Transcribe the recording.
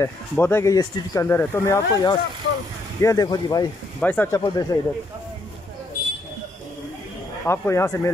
बोधगया ये स्ट्रीट के अंदर है। तो मैं आपको यहाँ, ये देखो जी भाई, भाई साहब चप्पल बेच रहे इधर, आपको यहाँ से मिल।